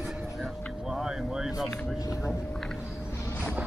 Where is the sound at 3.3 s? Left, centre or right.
Left.